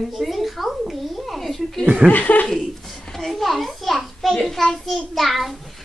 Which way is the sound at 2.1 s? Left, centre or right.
Left.